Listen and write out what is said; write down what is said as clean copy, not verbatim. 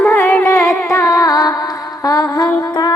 म्हणता अहंकार.